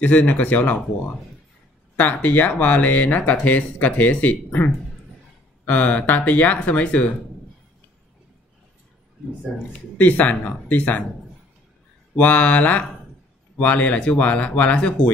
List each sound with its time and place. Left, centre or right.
0.0 s speech: left
2.0 s speech: left
9.7 s speech: left
12.2 s speech: left